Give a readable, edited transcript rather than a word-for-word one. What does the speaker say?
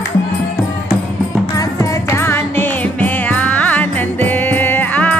सजाने में आनंद।